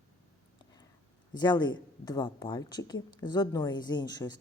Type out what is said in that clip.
Взяли два пальчики з одної і з іншої.